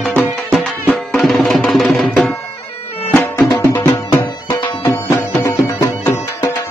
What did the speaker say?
(no speech)